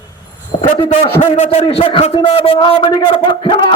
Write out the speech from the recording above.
পতিত স্বৈরাচারী শেখ হাসিনা এবং আওয়ামী লীগের পক্ষে।